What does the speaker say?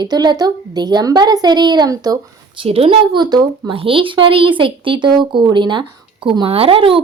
చేతులతో దిగంబర శరీరంతో చిరునవ్వుతో మహేశ్వరీ శక్తితో కూడిన కుమార.